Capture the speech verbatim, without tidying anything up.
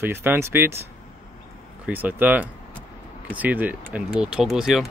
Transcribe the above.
For your fan speeds, increase like that. You can see the and little toggles here.